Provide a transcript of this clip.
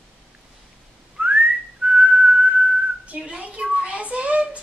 Do you like your present?